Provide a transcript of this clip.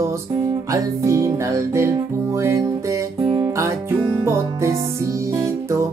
Al final del puente hay un botecito.